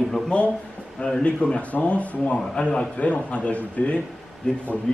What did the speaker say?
Développement, les commerçants sont à l'heure actuelle en train d'ajouter des produits.